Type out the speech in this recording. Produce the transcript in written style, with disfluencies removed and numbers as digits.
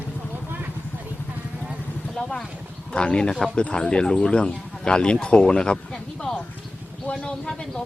สมมติว่าสวัสดีค่ะ ระหว่าง ฐานนี้นะครับคือฐานเรียนรู้เรื่องการเลี้ยงโคนะครับ อย่างที่บอก วัวนมถ้าเป็นตัว